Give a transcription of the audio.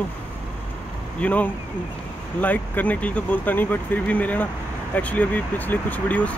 Like करने के लिए तो बोलता नहीं, बट फिर भी मेरे ना एक्चुअली अभी पिछले कुछ वीडियोस।